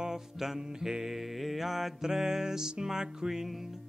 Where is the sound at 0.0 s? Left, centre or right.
Centre.